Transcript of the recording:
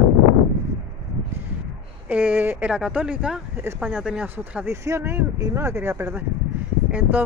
Era católica, España tenía sus tradiciones y no la quería perder. Entonces,